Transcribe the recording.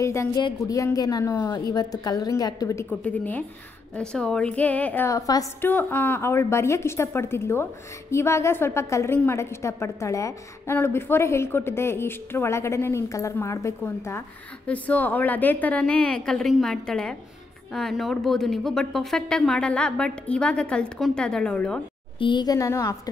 ಹೇಳ್ದಂಗೆ ಗುಡಿಯಂಗೆ ನಾನು ಇವತ್ತು ಕಲರಿಂಗ್ ಆ್ಯಕ್ಟಿವಿಟಿ ಕೊಟ್ಟಿದ್ದೀನಿ. ಸೊ ಅವಳಿಗೆ ಫಸ್ಟು ಅವಳು ಬರೆಯೋಕ್ಕೆ ಇಷ್ಟಪಡ್ತಿದ್ಲು, ಇವಾಗ ಸ್ವಲ್ಪ ಕಲರಿಂಗ್ ಮಾಡೋಕ್ಕೆ ಇಷ್ಟಪಡ್ತಾಳೆ. ನಾನು ಅವಳು ಬಿಫೋರೇ ಹೇಳ್ಕೊಟ್ಟಿದ್ದೆ, ಇಷ್ಟರ ಒಳಗಡೆನೇ ನೀನು ಕಲರ್ ಮಾಡಬೇಕು ಅಂತ. ಸೊ ಅವಳು ಅದೇ ಥರನೇ ಕಲರಿಂಗ್ ಮಾಡ್ತಾಳೆ, ನೋಡ್ಬೋದು ನೀವು. ಬಟ್ ಪರ್ಫೆಕ್ಟಾಗಿ ಮಾಡಲ್ಲ, ಬಟ್ ಇವಾಗ ಕಲ್ತ್ಕೊಳ್ತಾ ಇದ್ದಾಳೆ ಅವಳು. ಈಗ ನಾನು ಆಫ್ಟರ್.